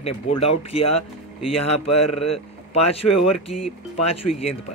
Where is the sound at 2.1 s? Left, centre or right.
Centre.